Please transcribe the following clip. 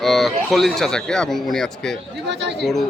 খলিল চাচাকে এবং উনি আজকে গরু।